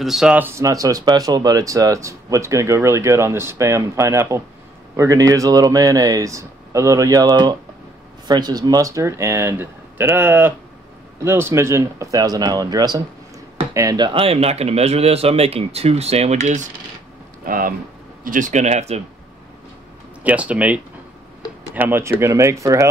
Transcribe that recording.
For the sauce, it's not so special, but it's what's going to go really good on this Spam and pineapple. We're going to use a little mayonnaise, a little yellow French's mustard, and ta-da, a little smidgen of Thousand Island dressing. And I am not going to measure this. I'm making two sandwiches. You're just going to have to guesstimate how much you're going to make for how